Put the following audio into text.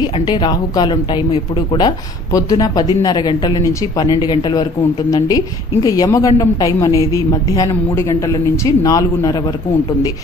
అంటే రాహుకాలం టైం ఎప్పుడు కూడా పొద్దున 10:30 గంటల నుంచి 12 గంటల వరకు ఉంటుందండి. ఇంకా యమగండం టైం అనేది మధ్యాహ్నం 3 గంటల నుంచి 4:30 వరకు ఉంటుంది.